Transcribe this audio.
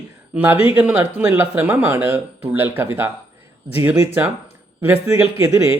നവീകരണം നടത്തുന്നതിനുള്ള ശ്രമമാണ് തുള്ളൽ കവിത. ജീർണിച്ച വ്യവസ്ഥിതികൾക്കെതിരെ.